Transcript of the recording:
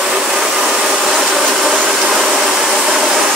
(no speech)